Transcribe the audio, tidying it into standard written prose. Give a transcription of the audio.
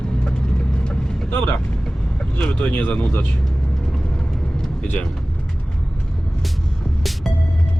Dobra, żeby tutaj nie zanudzać, jedziemy.